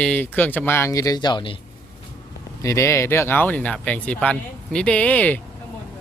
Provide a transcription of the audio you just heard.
เครื่องสำอางอยู่เด้เจ้านี่ นี่เด้ เลือกเอานี่นะ แปรงสีฟัน นี่เด้ ข้างบน